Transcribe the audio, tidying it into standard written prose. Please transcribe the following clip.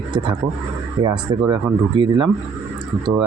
দেখতে থাকো। এই আস্তে করে এখন ঢুকিয়ে দিলাম। তো।